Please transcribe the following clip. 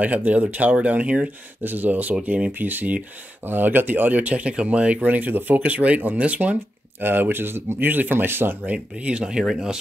I have the other tower down here. This is also a gaming PC. I got the Audio-Technica mic running through the Focusrite on this one, which is usually for my son, right? But he's not here right now,